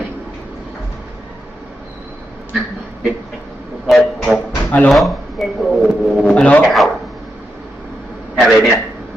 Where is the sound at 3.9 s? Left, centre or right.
Centre.